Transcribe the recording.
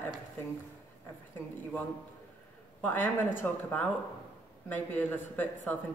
Everything that you want. What I am going to talk about may be a little bit self.